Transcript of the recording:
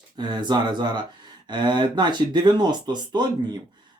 Зараз, зараз. Значить, 90-100 днів.